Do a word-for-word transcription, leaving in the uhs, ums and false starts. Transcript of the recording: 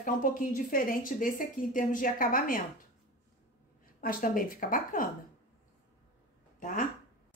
Ficar um pouquinho diferente desse aqui em termos de acabamento. Mas também fica bacana, tá?